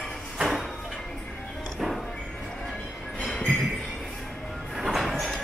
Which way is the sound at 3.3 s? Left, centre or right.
Centre.